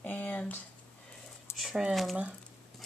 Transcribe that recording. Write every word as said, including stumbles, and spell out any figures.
And trim.